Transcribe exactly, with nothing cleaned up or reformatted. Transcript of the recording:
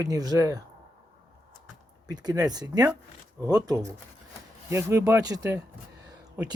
Сьогодні вже під кінець дня готово. Як ви бачите, оті